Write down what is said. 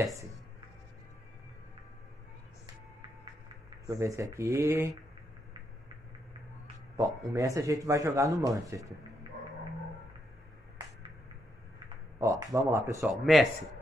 Messi. Deixa eu ver esse aqui. Bom, o Messi a gente vai jogar no Manchester. Ó, vamos lá, pessoal. Messi.